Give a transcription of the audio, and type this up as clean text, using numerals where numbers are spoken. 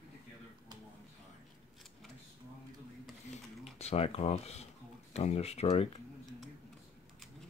Cyclops, Thunderstrike.